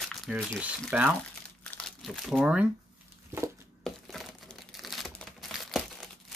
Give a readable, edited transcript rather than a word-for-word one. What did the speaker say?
Here's your spout for pouring.